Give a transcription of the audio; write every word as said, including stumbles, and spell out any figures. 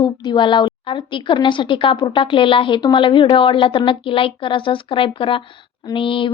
धूप दिवा लावला. आरती करण्यासाठी कापूर टाकलेला आहे. तुम्हाला व्हिडिओ आवडला तर नक्की लाईक करा, सबस्क्राईब करा आणि.